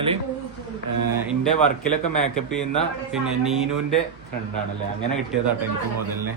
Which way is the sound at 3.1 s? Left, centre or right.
Centre.